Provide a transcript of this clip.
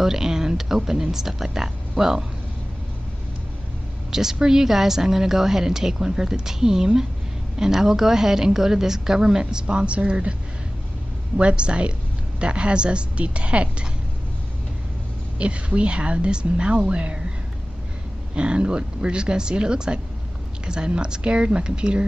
And open and stuff like that. Well, just for you guys, I'm going to go ahead and take one for the team, and I will go ahead and go to this government-sponsored website that has us detect if we have this malware. And we're just going to see what it looks like, because I'm not scared. My computer